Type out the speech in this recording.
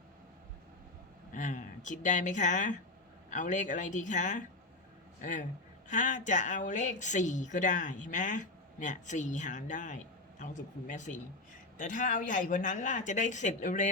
คิดได้ไหมคะ เอาเลขอะไรดีคะ เออถ้าจะเอาเลข4ก็ได้ใช่ไหมเนี่ย4หารได้ทองสุขคูณแม่4แต่ถ้าเอาใหญ่กว่านั้นล่ะจะได้เสร็จเร็ว